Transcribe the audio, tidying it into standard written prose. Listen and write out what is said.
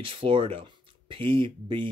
Florida, PB.